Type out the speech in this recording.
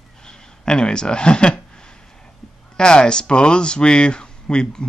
Anyways, yeah, I suppose we